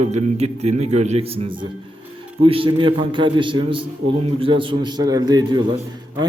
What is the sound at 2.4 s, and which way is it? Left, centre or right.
A man's voice, right.